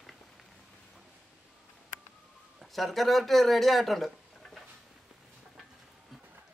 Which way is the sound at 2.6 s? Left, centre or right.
Centre.